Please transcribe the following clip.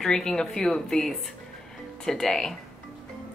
Drinking a few of these today.